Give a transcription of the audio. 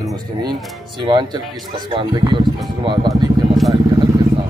मुस्लिमीन सीमांचल की इस पसमानदगी और इस मज़लूम आबादी के मसाइल के हल के साथ।